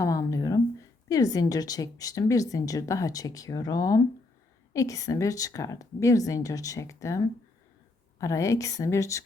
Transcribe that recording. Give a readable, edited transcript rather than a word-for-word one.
Tamamlıyorum. Bir zincir çekmiştim. Bir zincir daha çekiyorum. İkisini bir çıkardım. Bir zincir çektim. Araya ikisini bir çıkardım.